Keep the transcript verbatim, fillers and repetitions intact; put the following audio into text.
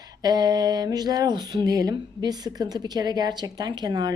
E, müjdeler olsun diyelim. Bir sıkıntı bir kere gerçekten kenarlandı.